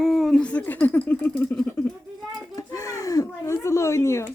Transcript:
Nasıl oynuyor?